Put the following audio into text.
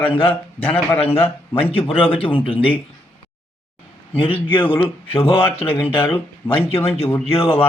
ధనపరంగా మంచి పురోగతి ఉంటుంది. నిరుద్యోగులు శుభవార్తలు వింటారు. మంచి మంచి ఉద్యోగ.